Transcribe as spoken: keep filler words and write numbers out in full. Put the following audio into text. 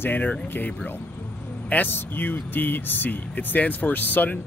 Xander Gabriel. S U D C. It stands for Sudden